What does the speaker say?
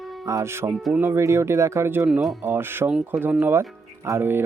আর সম্পূর্ণ ভিডিওটি দেখার জন্য অসংখ্য ধন্যবাদ। আর।